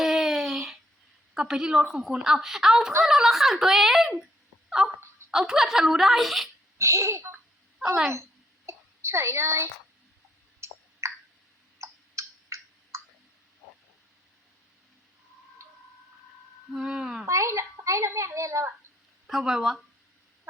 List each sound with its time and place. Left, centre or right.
0.0 s a sound: centre
1.3 s a woman's voice: centre
6.7 s speech: right
8.1 s a sound: right
10.6 s clicking: right
11.0 s a sound: right
16.7 s speech: centre
17.2 s speech: right
19.3 s a woman's voice: centre